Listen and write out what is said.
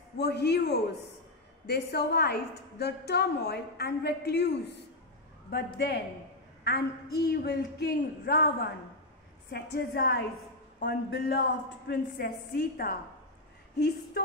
Were heroes. They survived the turmoil and recluse. But then an evil king Ravan set his eyes on beloved Princess Sita. He stole.